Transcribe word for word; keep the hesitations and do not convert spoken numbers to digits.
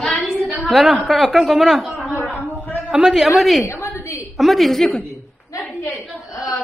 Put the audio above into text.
ꯂꯥꯅꯣ ꯀꯔꯝ ꯀꯔꯝꯕꯅꯣ? ꯑꯃꯗꯤ ꯑꯃꯗꯤ ꯑꯃꯗꯤ ꯁꯤ. ꯅꯠꯇꯦ.